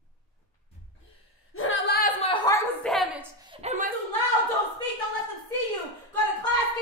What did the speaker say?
And at last, my heart was damaged, and my too loud, don't speak, don't let them see you. Go to class.